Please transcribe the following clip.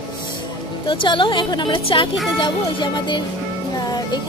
তো চলো এখন আমরা চা খেতে যাব। ওই যে আমাদের।